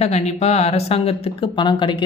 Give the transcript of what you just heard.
கண்டிப்பாக அரசாங்கத்துக்கு பணம் கிடைக்க.